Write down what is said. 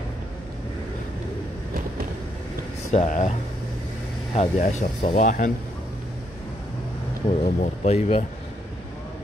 الساعة 11 صباحا والأمور طيبة.